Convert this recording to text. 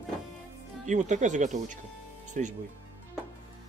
И вот такая заготовочка с резьбой.